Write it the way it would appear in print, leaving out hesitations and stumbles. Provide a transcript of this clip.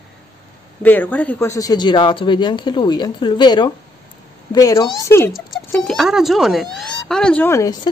Vero, guarda che questo si è girato, vedi anche lui, vero? Vero? Sì, senti, ha ragione, ha ragione.